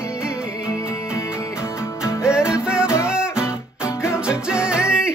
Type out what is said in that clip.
And if ever comes a day.